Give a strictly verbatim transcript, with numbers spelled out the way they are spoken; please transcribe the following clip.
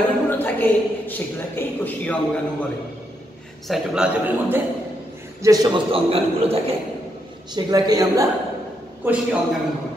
অঙ্গাণুগুলো থাকে সেগুলাকেই কোষীয় অঙ্গাণু বলে। সাইটোপ্লাজমের মধ্যে যে সমস্ত অঙ্গাণুগুলো থাকে সেগুলাকেই আমরা কোষীয় অঙ্গাণু বলি।